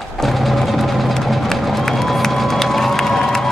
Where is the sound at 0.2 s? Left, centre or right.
Centre.